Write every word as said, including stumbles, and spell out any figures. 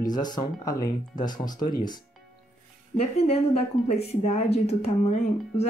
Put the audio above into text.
Além das consultorias. Dependendo da complexidade e do tamanho, os